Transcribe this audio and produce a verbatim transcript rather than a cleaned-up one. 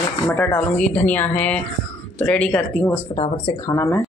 मटर डालूंगी, धनिया है, तो रेडी करती हूँ बस फटाफट से खाना मैं।